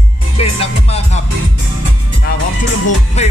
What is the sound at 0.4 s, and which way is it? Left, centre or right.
Music, centre.